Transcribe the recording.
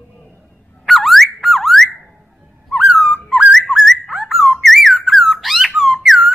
(no speech)